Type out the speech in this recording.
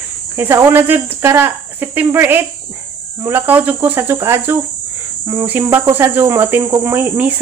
Kay sa una jud kara September 8 mulakaw jud ko sa jud kaadyo. Mo simba ko sa jo, mo atin kog misa.